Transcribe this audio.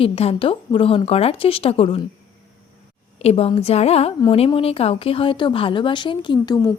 সিদ্ধান্ত গ্রহণ করার চেষ্টা করুন। এবং যারা মনে মনে কাউকে হয়তো ভালোবাসেন কিন্তু মুখ